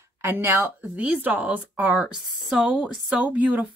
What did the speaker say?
And now these dolls are so, so beautiful.